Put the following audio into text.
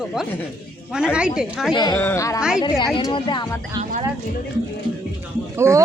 বল, মানে হাইটে হাইটে। আর আমাদের গ্যাংয়ের মধ্যে আমার আর বেলুড়ি। ও।